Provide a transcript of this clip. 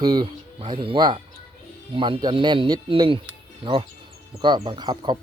คือหมายถึงว่า มันจะแน่นนิดนึงเนาะมันก็บังคับเขา